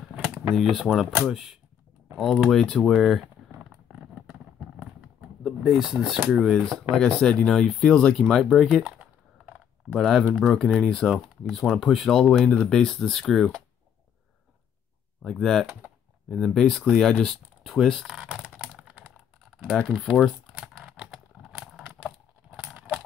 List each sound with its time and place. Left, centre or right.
0.6 s speech: centre
3.5 s a sound: centre
5.7 s speech: centre
9.9 s speech: centre
15.3 s speech: centre
18.0 s speech: centre
18.7 s computer keyboard: centre
19.9 s speech: centre
20.6 s computer keyboard: centre
21.4 s a sound: centre